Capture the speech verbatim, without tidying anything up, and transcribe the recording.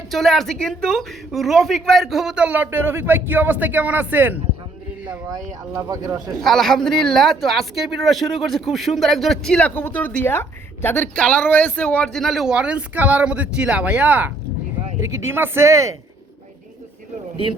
চলে আসছি কিন্তু রফিক ভাইয়ের কবুতর লটে। রফিক ভাই, কি অবস্থা, কেমন আছেন? আলহামদুলিল্লাহ ভাই, আল্লাহ পাকের অশেষ। আলহামদুলিল্লাহ। তো আজকের ভিডিওটা শুরু করছি খুব সুন্দর একজোড়া চিলা কবুতর দিয়া, যাদের কালার রয়েছে অরিজিনালি অরেঞ্জ কালারের মধ্যে চিলা। ভাইয়া, জি ভাই। এটা কি ডিম আছে? ভাই, ডিম তো ছিল। ডিম।